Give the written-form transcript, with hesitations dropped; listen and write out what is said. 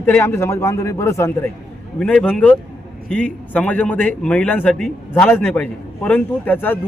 तरी आमच्या समाज बांधवांनी बरंच अंतर आहे. विनयभंग ही समाजामध्ये महिलांसाठी झालाच नाही पाहिजे, परंतु त्याचा.